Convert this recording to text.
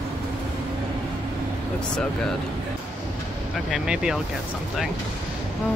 Looks so good. Okay, maybe I'll get something. Oh.